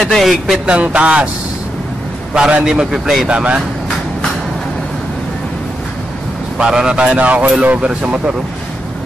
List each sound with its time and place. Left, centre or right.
0.2 s speech: centre
0.7 s speech: right
2.3 s a man's voice: centre
3.3 s speech: right
6.6 s a man's voice: centre